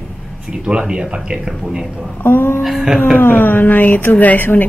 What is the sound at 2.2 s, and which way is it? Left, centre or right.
Speech, left.